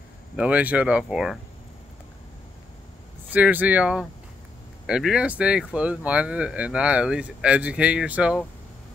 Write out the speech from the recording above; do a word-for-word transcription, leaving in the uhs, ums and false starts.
Nobody showed up for her. Seriously, y'all, if you're gonna stay closed-minded and not at least educate yourself,